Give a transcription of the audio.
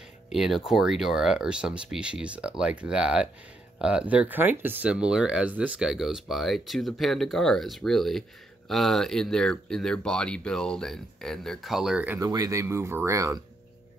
In a Corydora or some species like that. They're kind of similar, as this guy goes by, to the Pandagaras, really, in their body build and their color and the way they move around.